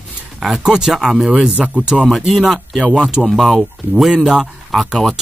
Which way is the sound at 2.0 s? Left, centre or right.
Centre.